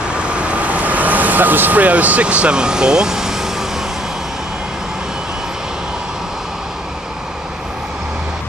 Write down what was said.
That was 30674.